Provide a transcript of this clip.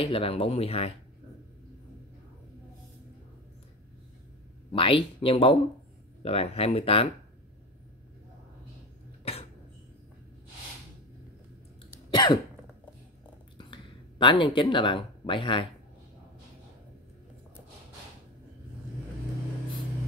Là bằng 42. 7 nhân 4 là bằng 28. 8 nhân 9 là bằng 72.